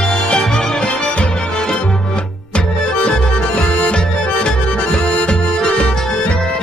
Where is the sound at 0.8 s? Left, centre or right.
Left.